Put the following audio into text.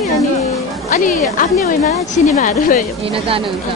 अनि अलि आफ्नै वेमा सिनेमाहरू हेर्न जानुहुन्छ।